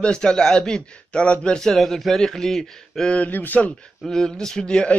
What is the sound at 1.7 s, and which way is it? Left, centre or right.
Speech, centre.